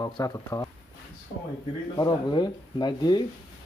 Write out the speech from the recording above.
Chathothok. Oro bo naidi.